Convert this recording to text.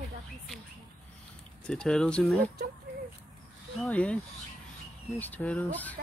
Is there turtles in there? Oh yeah, there's turtles.